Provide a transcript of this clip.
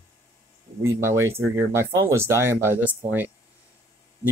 Weed my way through here. My phone was dying by this point.